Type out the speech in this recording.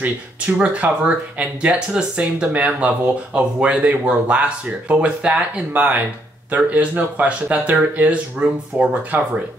To recover and get to the same demand level of where they were last year. But with that in mind, there is no question that there is room for recovery.